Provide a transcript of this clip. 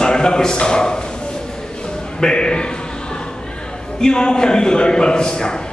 Da questa parte. Bene, io non ho capito da che parte stiamo.